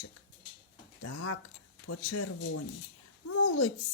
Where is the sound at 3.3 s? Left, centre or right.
Left.